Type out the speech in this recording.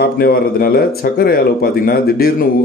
சாப்பிட்டே வர்றதுனால சர்க்கரை அளவு பார்த்தீங்கன்னா திடீர்னு